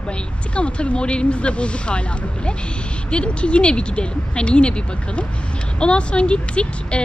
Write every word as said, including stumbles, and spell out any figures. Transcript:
Gittik ama tabii moralimiz de bozuk hala böyle. Dedim ki yine bir gidelim. Hani yine bir bakalım. Ondan sonra gittik.